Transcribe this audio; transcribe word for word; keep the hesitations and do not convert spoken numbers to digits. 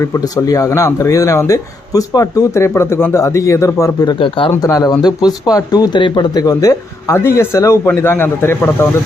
குறிப்பிட்டு சொல்லி ஆகணும். அந்த ரீதியில் வந்து புஷ்பா டூ திரைப்படத்துக்கு வந்து அதிக எதிர்பார்ப்பு இருக்க காரணத்தினால வந்து புஷ்பா டூ திரைப்படத்துக்கு வந்து அதிக செலவு பண்ணி தாங்க அந்த திரைப்படத்தை வந்து.